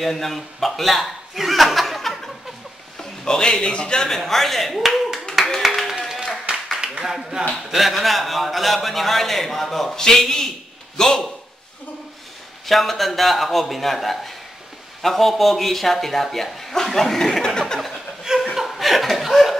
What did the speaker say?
Yan ng bakla. Okay, ladies and gentlemen, Harlem. Ito na, ito na. Ito na, ito na. Ang kalaban ni Harlem. Shehyee, go! Siya matanda, ako binata. Ako pogi, siya tilapia.